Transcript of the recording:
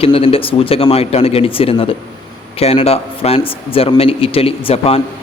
ക്കുന്നതിന്റെ സൂചകമായിട്ടാണ് ഗണിച്ചിരുന്നത്. Canada, France, Germany, Italy, Japan.